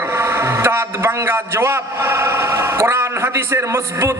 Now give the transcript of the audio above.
দাঁত ভাঙ্গা জবাব, কোরআন হাদিসের মজবুত।